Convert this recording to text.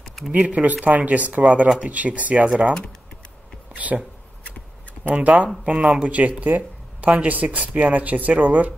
1 plus tangens kvadrat 2x yazıram. Onda bundan bu getdi. Tangens x bu yana keçir, olur.